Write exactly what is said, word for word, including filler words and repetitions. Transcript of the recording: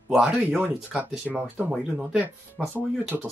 悪いように使ってしまう人もいるので、まあ、そういうちょっと